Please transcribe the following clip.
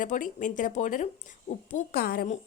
పొడి, మెంతుల పౌడరు, ఉప్పు, కారము.